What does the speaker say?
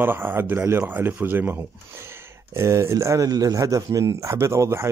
راح اعدل عليه، راح الفه زي ما هو. الآن الهدف من حبيت أوضح هاي.